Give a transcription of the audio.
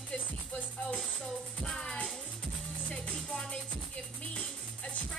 'Cause he was oh so fly. He said he wanted to give me a try.